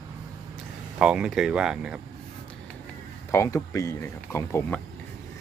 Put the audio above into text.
ท้องไม่เคยว่างนะครับ ท้องทุกปีนะครับของผมอะ